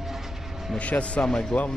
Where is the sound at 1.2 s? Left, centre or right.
Centre.